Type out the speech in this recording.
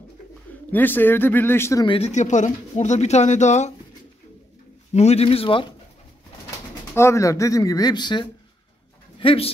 Neyse evde birleştiririm, edit yaparım. Burada bir tane daha Nuhidimiz var. Abiler dediğim gibi hepsi.